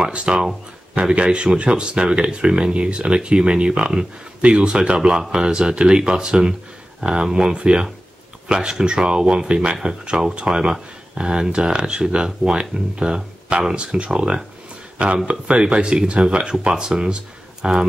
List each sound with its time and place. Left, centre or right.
0.0 s speech: right